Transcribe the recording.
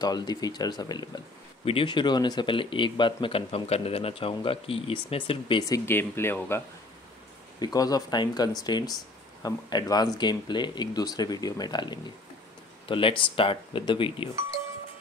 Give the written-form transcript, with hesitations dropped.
All the features available. Video शुरू होने से पहले एक बात मैं कंफर्म करने देना चाहूँगा कि इसमें सिर्फ basic game play होगा। Because of time constraints हम advance game play एक दूसरे वीडियो में डालेंगे। तो let's start with the video.